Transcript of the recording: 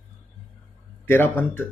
Terapanth.